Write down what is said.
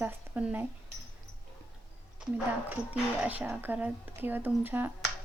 जास्त पण नाही. मी दाखवते अशा आकारात किंवा तुमच्या.